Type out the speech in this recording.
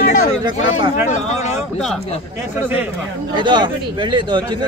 ಇದು ಬೆಳ್ಳಿ ಚಿನ್ನ.